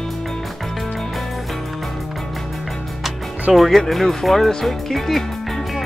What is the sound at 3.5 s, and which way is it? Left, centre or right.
Speech, centre.